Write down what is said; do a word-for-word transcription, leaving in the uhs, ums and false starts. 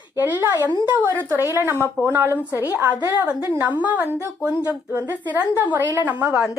எல்லா எந்த ஒரு துறையில நம்ம போனாலும் சரி, அதுல வந்து நம்ம வந்து கொஞ்சம் வந்து சிறந்த முறையில நம்ம வந்து.